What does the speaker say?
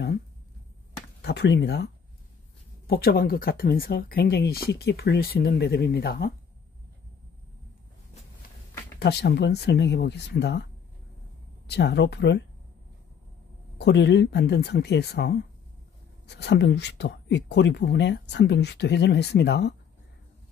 다 풀립니다. 복잡한 것 같으면서 굉장히 쉽게 풀릴 수 있는 매듭입니다. 다시 한번 설명해 보겠습니다. 자, 로프를 고리를 만든 상태에서 360도, 이 고리 부분에 360도 회전을 했습니다.